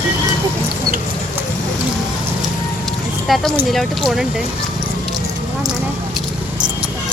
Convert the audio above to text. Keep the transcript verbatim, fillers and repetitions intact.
താത്ത മുന്നിലോട്ട് പോണുണ്ട്. നമ്മളങ്ങനെ.